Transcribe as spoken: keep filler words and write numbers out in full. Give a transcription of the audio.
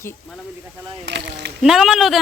मला म्हणजे कशाला आहे बाबा. नका म्हणलं होतं.